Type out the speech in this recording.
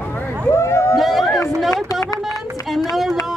There is no government and no law.